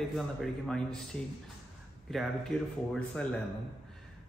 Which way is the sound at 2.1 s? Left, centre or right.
Centre.